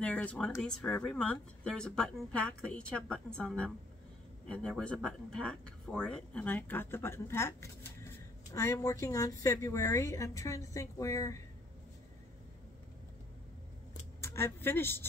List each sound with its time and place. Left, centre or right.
0.0 s speech: centre
14.2 s speech: centre